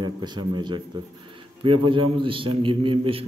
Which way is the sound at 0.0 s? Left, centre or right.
Centre.